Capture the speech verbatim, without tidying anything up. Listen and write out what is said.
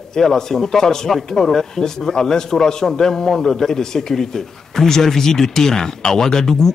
Et à la à l'instauration d'un monde de sécurité. Plusieurs visites de terrain à Ouagadougou.